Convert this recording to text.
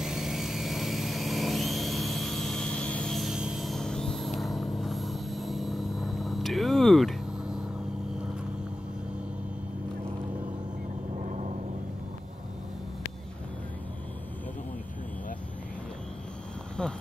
Dude. Doesn't want to turn left. Huh.